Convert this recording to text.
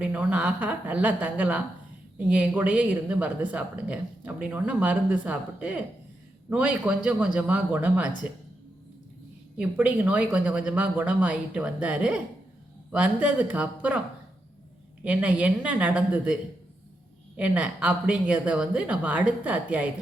அப்படின்னோடனே, ஆஹா நல்லா தங்கலாம், நீங்கள் என் கூடயே இருந்து மருந்து சாப்பிடுங்க அப்படின்னோடனே மருந்து சாப்பிட்டு நோய் கொஞ்சம் கொஞ்சமாக குணமாச்சு. இப்படி நோய் கொஞ்சம் கொஞ்சமாக குணமாயிட்டு வந்தார். வந்ததுக்கப்புறம் என்ன என்ன நடந்தது என்ன அப்படிங்கிறத வந்து நம்ம அடுத்த அத்தியாயத்தில்.